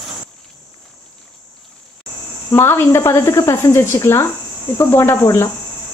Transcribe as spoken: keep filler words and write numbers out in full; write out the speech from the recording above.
மாவு இந்த பதத்துக்கு பிசைஞ்சு வச்சுக்கலாம். இப்போ போண்டா போடலாம்.